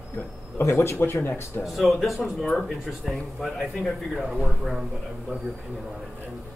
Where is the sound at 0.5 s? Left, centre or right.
Left.